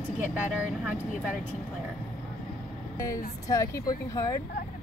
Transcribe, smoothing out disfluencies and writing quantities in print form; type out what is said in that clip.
To get better and how to be a better team player. Is to keep working hard.